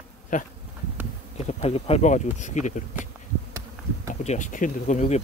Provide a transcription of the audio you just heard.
자, 계속 발로 밟아가지고 죽이래, 그렇게. 아버지가 시키는 대로. 그럼 여기.